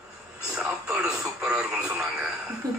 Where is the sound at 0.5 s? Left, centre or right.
Centre.